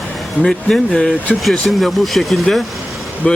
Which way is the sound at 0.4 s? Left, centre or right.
Centre.